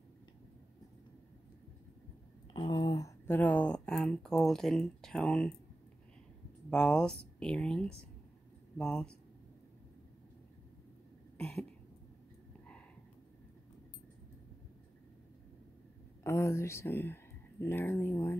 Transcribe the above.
Oh, little golden tone balls, earrings, balls. Oh, there's some gnarly ones.